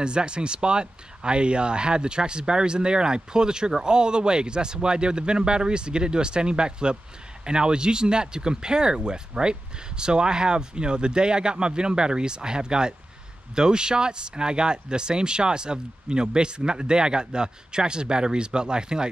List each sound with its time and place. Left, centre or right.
0.0 s speech: right